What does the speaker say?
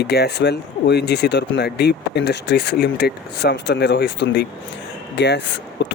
Gas well ONGC తరపున deep industries limited సంస్థ నిర్వహిస్తుంది. గ్యాస్.